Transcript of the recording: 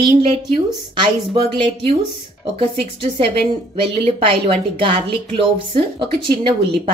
Green lettuce, iceberg lettuce, ఒక 6 to 7 వెల్లుల్లిపాయలు అంటే గార్లిక్ క్లోవ్స్, ఒక చిన్న ఉల్లిపాయ.